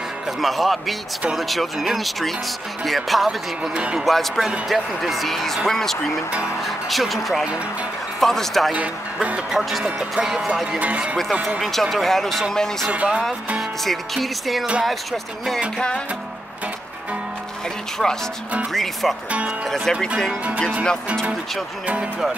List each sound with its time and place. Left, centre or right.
0.4 s speech: centre
3.7 s speech: right
4.0 s speech: centre
8.7 s speech: right
9.5 s speech: centre
10.8 s speech: right
11.6 s speech: centre
12.9 s speech: right
13.6 s speech: centre
18.0 s speech: centre